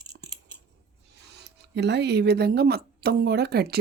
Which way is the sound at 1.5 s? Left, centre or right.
Right.